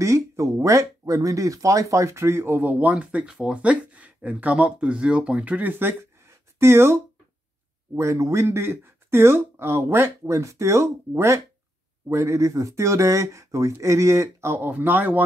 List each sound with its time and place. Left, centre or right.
0.0 s speech: right
6.2 s a sound: right
7.9 s speech: right
14.5 s speech: right